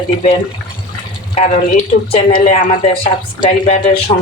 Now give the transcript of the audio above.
দিবেন, কারণ ইউটিউব চ্যানেলে আমাদের সাবস্ক্রাইবারের সংখ্যা।